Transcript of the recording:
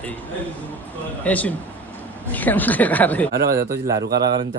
এই শুন, কেনেকে কাৰে? আৰু যত লাৰু কাৰা কাৰণে।